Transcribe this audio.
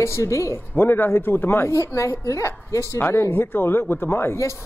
Yes, you did. When did I hit you with the mic? You hit my lip. Yes, you did. I didn't hit your lip with the mic. Yes.